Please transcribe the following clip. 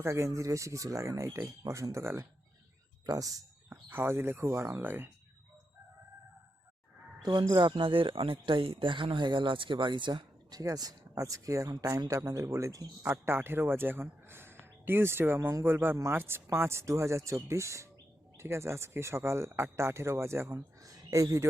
গেঞ্জির বেশি কিছু লাগে না, এইটাই বসন্তকালে, প্লাস হাওয়া দিলে খুব আরাম লাগে। তো বন্ধুরা, আপনাদের অনেকটাই দেখানো হয়ে গেল আজকে বাগিচা, ঠিক আছে। আজকে এখন টাইমটা আপনাদের বলে দিই, 8:18 বাজে এখন, টিউসডে বা মঙ্গলবার, মার্চ 5, 2024, ঠিক আছে। আজকে সকাল 8:18 বাজে এখন এই ভিডিও।